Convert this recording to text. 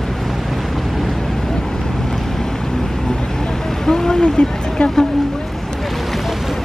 Oh, il y a des petits câlins.